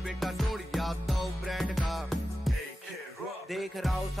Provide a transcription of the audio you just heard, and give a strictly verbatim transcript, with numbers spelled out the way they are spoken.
बेटा ढूंढ यादव ब्रांड का। देख रहा हूँ।